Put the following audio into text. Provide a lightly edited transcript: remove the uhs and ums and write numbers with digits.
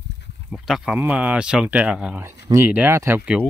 Một tác phẩm sơn tre nhì đá theo kiểu.